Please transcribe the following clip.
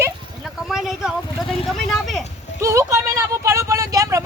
એટલે કમાઈ નહીં તો હવે મોટો થઈને કમાઈ ના આપે. તું હું કમે ના આપું? પડો પડો ગેમ.